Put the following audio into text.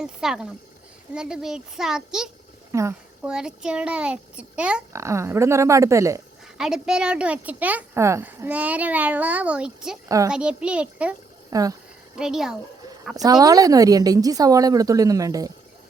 ആക്കണം. എന്നിട്ട് ബീഡ്സ് ആക്കി കുറച്ചുകൂടെ വെച്ചിട്ട് ഇവിടെ എന്ന് പറയുമ്പോൾ അടുപ്പല്ലേ? അടുപ്പിലോട്ട് വെച്ചിട്ട് നേരെ വെള്ളം ഒഴിച്ച് കരിവേപ്പില ഇട്ട് റെഡിയാവും. സവാള ഒന്നും അരിയണ്ടേ? ഇഞ്ചി സവാള വെളുത്തുള്ളി ഒന്നും വേണ്ടേ?